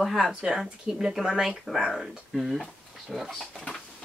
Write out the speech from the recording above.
Have, so I don't have to keep looking my makeup around. So that's.